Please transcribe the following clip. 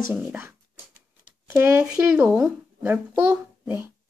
이렇게 휠도 넓고, 네.